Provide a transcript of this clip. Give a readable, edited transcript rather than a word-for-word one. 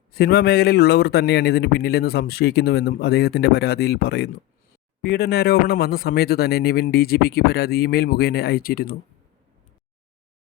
Cinema മേഖലയിലുള്ളവർ തന്നെയാണ് ഇതിന് പിന്നിലെന്ന് സംശയിക്കുന്നുവെന്നും അദ്ദേഹത്തിന്റെ പരാതിയിൽ പറയുന്നു. പീഡനാരോപണം വന്ന സമയത്ത് തന്നെ നിവിൻ ഡിജിപിക്ക് പരാതി ഇമെയിൽ മുഖേന അയച്ചിരുന്നു.